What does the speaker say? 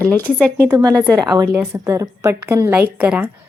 कारल्याची चटणी तुम्हाला जर आवडली असेल तर पटकन लाईक करा.